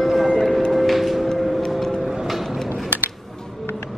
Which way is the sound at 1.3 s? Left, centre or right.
Centre.